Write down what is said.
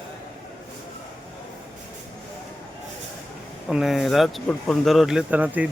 અને રાજકોટ પણ દરરોજ લેતા નથી.